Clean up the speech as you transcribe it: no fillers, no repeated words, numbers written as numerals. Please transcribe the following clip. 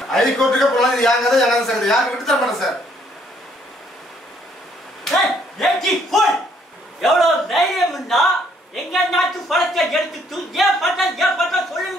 ஹைகோர்ட்டுக்கே போகலாம். இது என் கதை, என் கதை சார். யாருக்கும் விட்டு தர மாட்டேன் சார். எவ்வளவு தைரியம் இருந்தா எங்க நாட்டு படத்தை எடுத்துட்டு ஏன் படம் ஏன் படம் சொல்லுங்க.